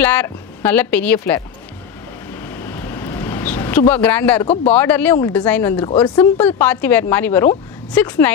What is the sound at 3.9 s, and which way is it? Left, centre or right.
Speech, centre.